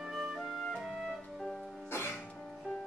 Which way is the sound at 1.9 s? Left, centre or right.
Left.